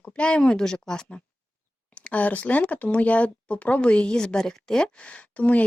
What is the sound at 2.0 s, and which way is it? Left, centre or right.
Speech, left.